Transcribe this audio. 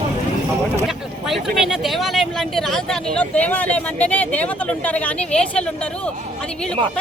పవిత్రమైన దేవాలయం లాంటి రాజధానిలో దేవాలయం అంటేనే దేవతలు ఉంటారు కానీ వేషలు ఉండరు. అది వీళ్ళు.